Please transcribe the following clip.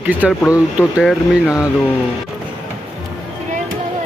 Aquí está el producto terminado.